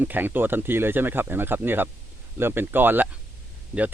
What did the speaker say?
แข็งตัวทันทีเลยใช่ไหมครับเห็นไหมครับนี่ครับเริ่มเป็นก้อนแล้ว เดี๋ยว